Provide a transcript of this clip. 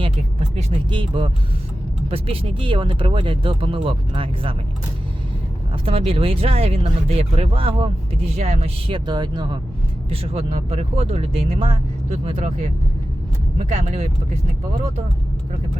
Ніяких поспішних дій, бо поспішні дії, вони приводять до помилок на екзамені. Автомобіль виїжджає, він нам надає перевагу. Під'їжджаємо ще до одного пішохідного переходу, людей нема. Тут ми трохи вмикаємо лівий показник повороту, трохи.